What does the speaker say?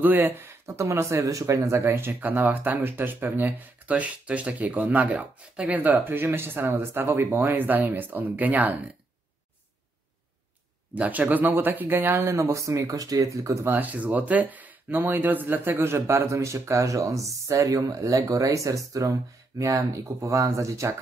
Buduje, no to można sobie wyszukać na zagranicznych kanałach, tam już też pewnie ktoś coś takiego nagrał. Tak więc dobra, przyjrzyjmy się samemu zestawowi, bo moim zdaniem jest on genialny. Dlaczego znowu taki genialny? No bo w sumie kosztuje tylko 12 zł. No moi drodzy, dlatego, że bardzo mi się kojarzy on z serią LEGO Racers, którą miałem i kupowałem za dzieciaka.